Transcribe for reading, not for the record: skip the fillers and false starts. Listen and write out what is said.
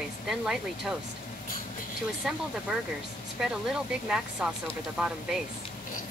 Then lightly toast. To assemble the burgers, spread a little Big Mac sauce over the bottom base.